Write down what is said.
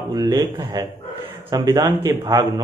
उल्लेख है। संविधान के भाग 9।